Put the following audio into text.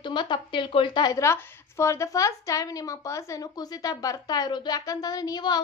ತುಂಬಾ ತಪ್ಪು ತಿಳ್ಕೊಳ್ತಾ ಇದ್ರ. For the first time ನಿಮ್ಮ ಪರ್ಸನ್ ಕುಸಿತ ಬರ್ತಾ ಇರೋದು. ಯಾಕಂತಂದ್ರೆ ನೀವು ಆ